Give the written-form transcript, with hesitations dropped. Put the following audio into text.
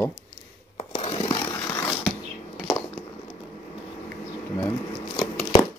تمام.